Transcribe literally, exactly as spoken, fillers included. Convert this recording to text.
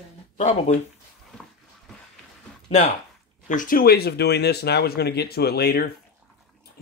Probably. Now, there's two ways of doing this, and I was gonna get to it later.